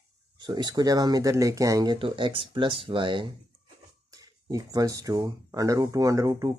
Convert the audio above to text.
सो इसको जब हम इधर लेके आएंगे तो x plus y equals to under root 2 under root 2।